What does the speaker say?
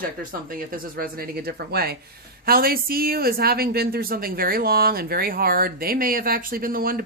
Or something if this is resonating a different way. How they see you is having been through something very long and very hard. They may have actually been the one to